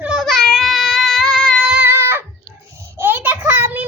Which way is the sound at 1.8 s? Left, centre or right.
Right.